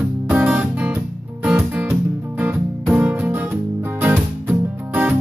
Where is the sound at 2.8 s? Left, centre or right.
Right.